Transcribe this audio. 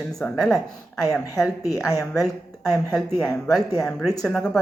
ഉണ്ട്, അല്ലേ? I am healthy, I am healthy, I am wealthy, I am rich എന്നൊക്കെ.